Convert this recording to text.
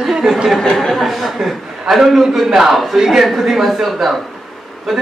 I don't look good now, so again, putting myself down. But